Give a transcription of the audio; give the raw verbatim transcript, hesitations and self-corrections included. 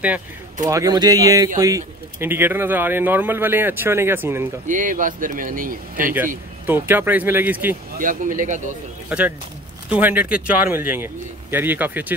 हैं। तो आगे मुझे ये कोई इंडिकेटर नज़र आ रहे हैं, नॉर्मल वाले हैं, अच्छे वाले हैं, क्या सीन है इनका? ये बस दरमियानी ही है। ठीक है, तो क्या प्राइस मिलेगी इसकी? ये आपको मिलेगा दो सौ रुपये। अच्छा, टू हंड्रेड के चार मिल जाएंगे। यार ये काफ़ी अच्छी।